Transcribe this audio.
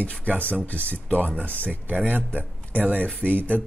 Identificação que se torna secreta, ela é feita.